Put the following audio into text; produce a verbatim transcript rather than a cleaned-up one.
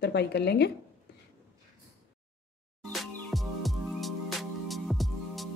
तरपाई कर लेंगे।